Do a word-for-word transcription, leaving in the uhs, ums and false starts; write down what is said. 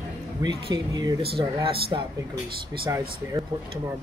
We came here, this is our last stop in Greece, besides the airport tomorrow.